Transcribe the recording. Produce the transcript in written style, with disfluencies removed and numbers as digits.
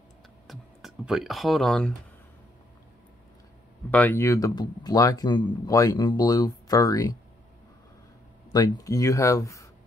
But hold on. By you, the black and white and blue furry. Like, you have.